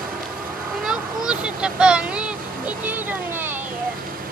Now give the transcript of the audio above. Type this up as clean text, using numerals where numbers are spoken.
Вона вкусить тебе, не іди до неї.